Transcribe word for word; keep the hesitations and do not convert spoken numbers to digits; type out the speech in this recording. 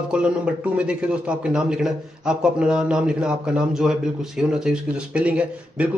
Column number two में देखिए दोस्तों आपके नाम लिखना है, आपको अपना नाम लिखना है, आपका नाम जो है बिल्कुल सही होना चाहिए, उसकी जो स्पेलिंग है बिल्कुल।